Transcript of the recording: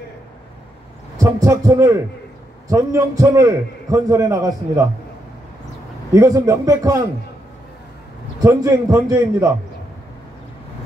정착촌을, 점령촌을 건설해 나갔습니다. 이것은 명백한 전쟁 범죄입니다.